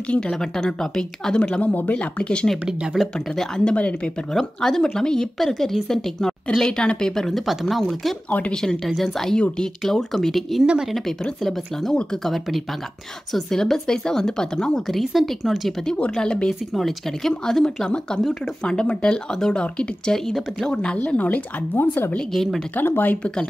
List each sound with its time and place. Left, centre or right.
0.3 s speech: centre
1.4 s speech: left
2.9 s speech: centre
3.3 s speech: centre
3.7 s speech: left
4.3 s speech: centre
8.5 s speech: centre
14.9 s speech: centre
16.2 s speech: centre
16.7 s speech: centre
17.3 s speech: centre
20.7 s a woman's voice: left
22.3 s speech: centre
22.8 s a woman's voice: left